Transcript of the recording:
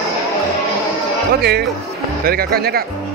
Oke, dari kakaknya, Kak.